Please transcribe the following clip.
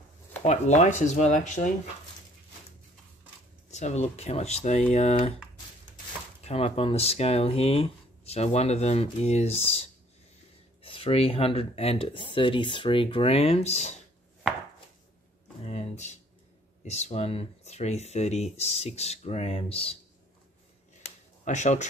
Quite light as well, actually. Let's have a look how much they come up on the scale here. So one of them is 333 grams, and this one 336 grams. I shall